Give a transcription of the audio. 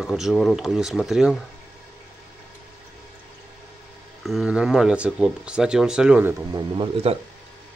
Вот живородку не смотрел. Нормально циклоп. Кстати, он соленый, по-моему. Это.